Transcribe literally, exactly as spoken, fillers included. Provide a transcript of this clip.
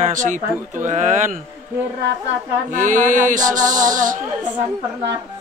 Kasih Ibu Tuhan. Yesus. Jangan pernah.